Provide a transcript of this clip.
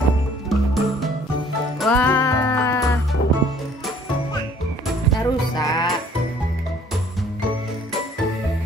Wah, udah rusak.